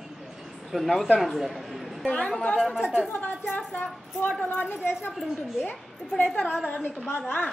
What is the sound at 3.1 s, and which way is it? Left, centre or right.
A woman's voice, left.